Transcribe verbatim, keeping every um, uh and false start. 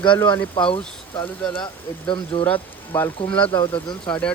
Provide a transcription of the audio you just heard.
निघालो आणि पाऊस चालू झाला एकदम जोरात. बालकुमला जावत अजून साडेआठ.